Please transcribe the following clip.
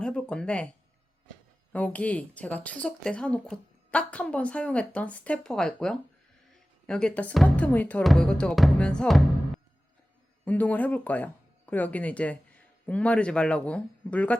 해볼 건데 여기 제가 추석 때 사놓고 딱 한 번 사용했던 stepper가 있고요. 여기에다 스마트 모니터로 뭐 이것저것 보면서 운동을 해볼 거예요. 그리고 여기는 이제 목마르지 말라고 물.